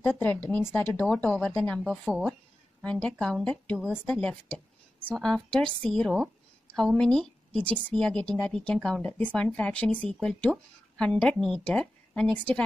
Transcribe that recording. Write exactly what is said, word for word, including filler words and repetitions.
The thread means that dot over the number four and a count towards the left. So after zero, how many digits we are getting that we can count. This one fraction is equal to hundred meter, and next fraction.